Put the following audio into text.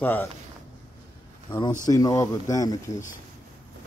Side. I don't see no other damages.